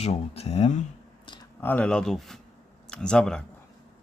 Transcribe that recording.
Żółtym, ale lodów zabrakło.